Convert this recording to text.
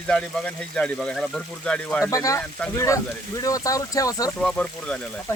जाडी बघा आणि ह्याची जाडी बघा, ह्याला भरपूर जाडी वाढलेली आहे आणि चांगली वाढ झालेली आहे. व्हिडिओ चालू ठेवा सर. फुटवा भरपूर झालेला आहे. आता.